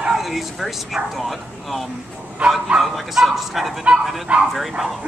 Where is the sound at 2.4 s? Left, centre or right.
Centre.